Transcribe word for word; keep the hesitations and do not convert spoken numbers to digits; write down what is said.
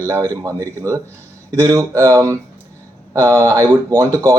എല്ലാവരും വന്നിരിക്കുന്നത്. ഇതൊരു, I would want to call.